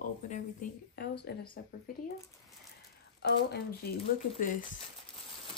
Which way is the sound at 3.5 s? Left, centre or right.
Left.